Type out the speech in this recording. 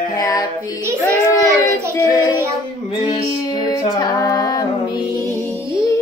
Happy birthday, Mr. Tommy.